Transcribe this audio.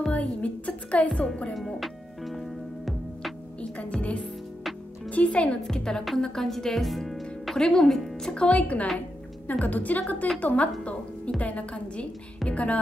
愛い。めっちゃ使えそう。これもいい感じです。小さいのつけたらこんな感じです。これもめっちゃ可愛くない？なんかどちらかというとマットみたいな感じやから。